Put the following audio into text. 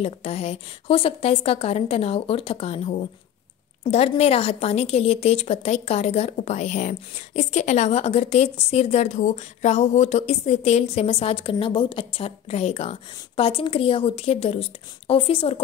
लगता है। हो सकता है इसका कारण तनाव और थकान हो। दर्द में राहत पाने के लिए तेज पत्ता एक कारगर उपाय है। इसके अलावा अगर तेज सिर दर्द हो रहा हो तो इस तेल से मसाज करना बहुत अच्छा रहेगा। पाचन क्रिया होती है दुरुस्त। ऑफिस और।